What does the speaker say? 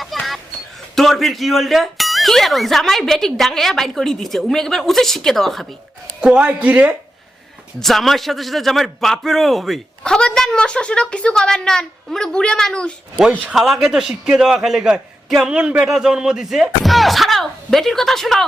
তোর ফির কি হল রে? কি আরো, জামাই বেটিক ডাঙ্গাইয়া বাইর করি দিছে, উমে একবার উচিত শিক্ষা দেওয়া খাবে। কয় কি রে, জামাইয়ের সাথে সাথে জামাইয়ের বাপেরও হবে। খবরদার, মোর শ্বশুরক কিছু কবার নন, উমরে বুড়ে মানুষ। ওই শালাকে তো শিক্ষা দেওয়া খেলে গায়, কেমন বেটা জন্ম দিছে। ছাড়াও, বেটির কথা শোনাও।